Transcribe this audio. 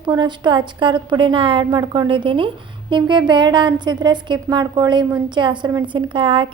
ಸ್ಪೂನಷ್ಟು ಅಚ್ಕಾರದ ಪುಡಿನ ಆ್ಯಡ್ ಮಾಡ್ಕೊಂಡಿದ್ದೀನಿ. ನಿಮಗೆ ಬೇಡ ಅನಿಸಿದರೆ ಸ್ಕಿಪ್ ಮಾಡ್ಕೊಳ್ಳಿ. ಮುಂಚೆ ಹಸಿರು ಮೆಣಸಿನ್ಕಾಯಿ ಹಾಕಿ.